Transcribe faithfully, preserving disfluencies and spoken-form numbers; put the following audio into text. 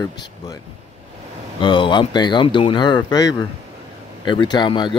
But oh, I'm thinking I'm doing her a favor every time I go.